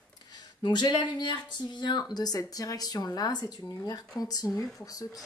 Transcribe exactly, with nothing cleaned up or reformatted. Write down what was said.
Donc j'ai la lumière qui vient de cette direction-là, c'est une lumière continue pour ceux qui